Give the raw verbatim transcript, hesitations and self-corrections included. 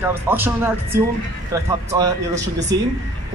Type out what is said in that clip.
Gab es auch schon eine Aktion, vielleicht habt ihr das schon gesehen.